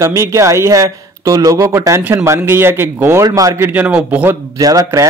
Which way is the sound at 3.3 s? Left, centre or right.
Right.